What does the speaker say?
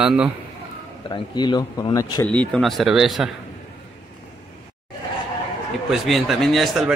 Tranquilo, con una chelita, una cerveza. Y pues bien, también ya está el